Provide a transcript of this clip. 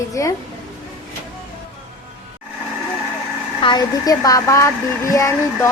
এই যে, আর এদিকে বাবা বিরিয়ানি।